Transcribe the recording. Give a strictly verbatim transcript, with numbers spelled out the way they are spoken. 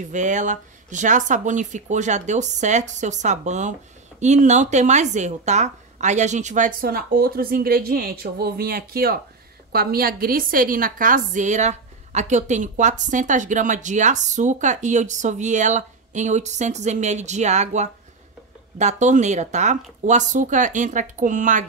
Vela, já sabonificou, já deu certo seu sabão e não tem mais erro, tá? Aí a gente vai adicionar outros ingredientes. Eu vou vir aqui, ó, com a minha glicerina caseira. Aqui eu tenho quatrocentas gramas de açúcar e eu dissolvi ela em oitocentos mililitros de água da torneira, tá? O açúcar entra aqui como uma